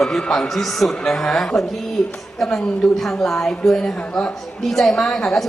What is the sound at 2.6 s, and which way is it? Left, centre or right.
A woman's voice, centre.